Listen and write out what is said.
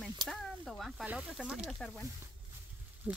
Comenzando, va. Para la otra semana va a estar bueno.